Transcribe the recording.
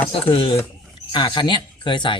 ก็คือคันเนี้ยเคยใส่